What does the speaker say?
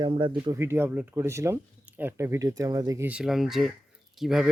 আমরা দুটো video upload করেছিলাম। একটা ভিডিওতে আমরা দেখিয়েছিলাম যে কিভাবে।